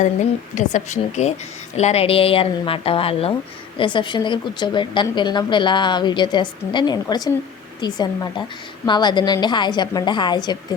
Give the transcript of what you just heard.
రిసెప్షన్కి ఇలా రెడీ అయ్యారనమాట వాళ్ళు. రిసెప్షన్ దగ్గర కూర్చోబెట్టడానికి వెళ్ళినప్పుడు ఇలా వీడియో తీస్తుంటే నేను కూడా చిన్న తీసాను అనమాట. మా వదినండి హాయ్ చెప్పమంటే హాయ్ చెప్పింది.